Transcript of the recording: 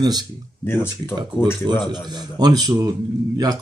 Dinarski, to, Kučki, da. Oni su jako